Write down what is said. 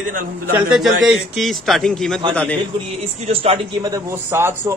चलते चलते इसकी स्टार्टिंग कीमत बता दें। बिल्कुल, ये इसकी जो स्टार्टिंग कीमत है वो 700।